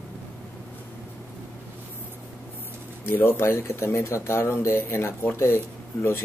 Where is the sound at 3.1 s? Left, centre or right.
Left.